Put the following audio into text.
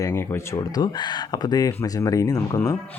തേങ്ങയൊക്കെ വെച്ച് കൊടുത്തു. അപ്പോൾ ദേ മച്ചന്മാരെ, ഇനി നമുക്കൊന്ന്